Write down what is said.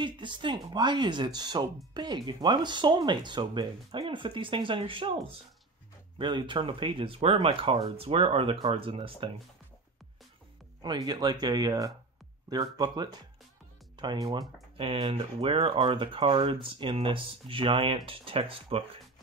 This thing, why is it so big? Why was Solmate so big? How are you gonna fit these things on your shelves? Barely turn the pages. Where are my cards? Where are the cards in this thing? Oh, you get like a lyric booklet. Tiny one. And where are the cards in this giant textbook?